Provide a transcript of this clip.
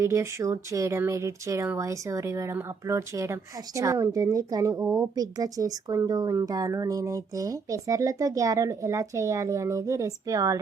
Video shoot చేయడం, edit చేయడం, voice over ఇవ్వడం, అప్లోడ్ చేయడం కష్టమే ఉంటుంది. కానీ ఓపిక్గా చేసుకుంటూ ఉంటాను నేనైతే. పెసర్లతో గ్యారెలు ఎలా చేయాలి అనేది రెసిపీ.